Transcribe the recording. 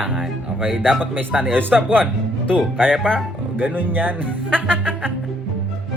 Okay, dapat may standing. Eh, stop, one, two, kaya pa? Oh, ganun yan.